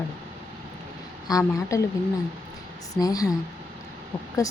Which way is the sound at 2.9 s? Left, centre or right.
Centre.